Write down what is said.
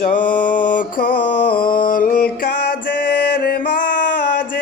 সকল কাজের মাঝে।